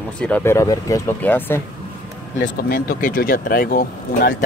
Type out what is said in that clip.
Vamos a ir a ver qué es lo que hace. Les comento que yo ya traigo un alta.